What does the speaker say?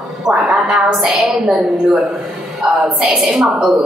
Quả ca cao sẽ lần lượt sẽ mọc ở.